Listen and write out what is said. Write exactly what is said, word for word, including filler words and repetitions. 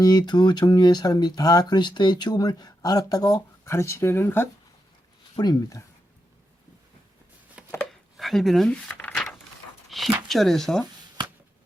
이 두 종류의 사람이 다 그리스도의 죽음을 알았다고 가르치려는 것 뿐입니다. 칼빈은 십 절에서.